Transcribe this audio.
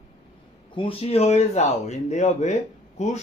খুশি হয়ে যাও, হিন্দি হবে খুশ।